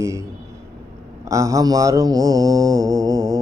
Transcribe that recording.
আমার মন।